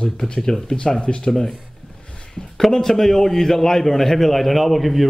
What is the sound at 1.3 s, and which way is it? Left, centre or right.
Speech, centre.